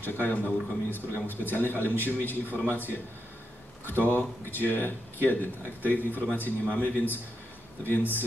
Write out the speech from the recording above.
Czekają na uruchomienie z programów specjalnych, ale musimy mieć informację kto, gdzie, kiedy. Tak? Tej informacji nie mamy, więc.